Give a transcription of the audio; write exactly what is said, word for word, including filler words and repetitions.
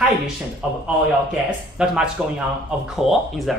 High emission of oil, gas, not much going on of coal in the